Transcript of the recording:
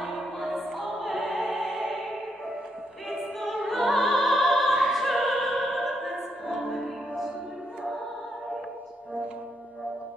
Months away. It's the rapture that's happening tonight.